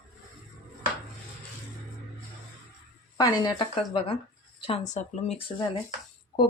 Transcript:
पाणी न टाकताच बघा छानसं आपलं मिक्स झालं आहे.